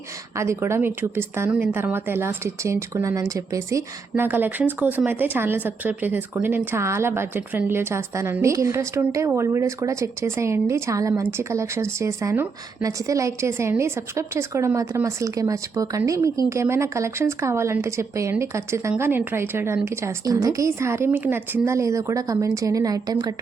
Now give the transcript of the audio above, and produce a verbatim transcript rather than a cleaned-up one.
అది కూడా మీకు చూపిస్తాను నేను తర్వాత ఎలా స్టిచ్ చేయించుకున్నానని చెప్పేసి. నా కలెక్షన్స్ కోసం అయితే ఛానల్ సబ్స్క్రైబ్ చేసేసుకోండి. నేను చాలా బడ్జెట్ ఫ్రెండ్లీ చేస్తానండి. మీకు ఇంట్రెస్ట్ ఉంటే ఓల్డ్ వీడియోస్ కూడా చెక్ చేసేయండి. చాలా మంచి కలెక్షన్స్ చేశాను. నచ్చితే లైక్ చేసేయండి. సబ్స్క్రైబ్ చేసుకోవడం మాత్రం అసలుకే మర్చిపోకండి. మీకు ఇంకేమైనా కలెక్షన్స్ కావాలంటే చెప్పేయండి, ఖచ్చితంగా నేను ట్రై చేయడానికి చేస్తాను. ఇంతకీ ఈ శారీ మీకు నచ్చిందా లేదో కూడా కమెంట్ చేయండి. నైట్ టైం కట్టు.